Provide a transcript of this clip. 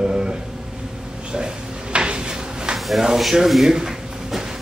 Stay. And I will show you.